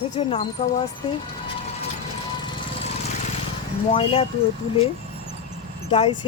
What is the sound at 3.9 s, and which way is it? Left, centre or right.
Speech, centre.